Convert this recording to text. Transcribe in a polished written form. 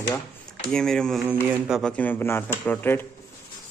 ये मेरे मम्मी और पापा की मैं बना रहा था पोर्ट्रेट।